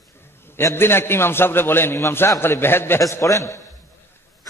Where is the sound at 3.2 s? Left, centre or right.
Left.